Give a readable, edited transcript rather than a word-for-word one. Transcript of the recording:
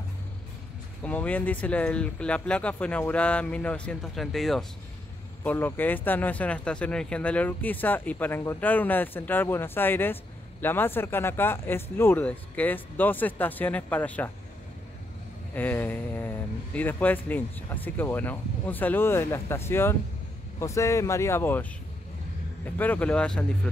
Como bien dice la placa, fue inaugurada en 1932, por lo que esta no es una estación original de Urquiza, y para encontrar una del Central Buenos Aires, la más cercana acá es Lourdes, que es dos estaciones para allá. Y después Lynch. Así que bueno, un saludo de la estación José María Bosch. Espero que lo hayan disfrutado.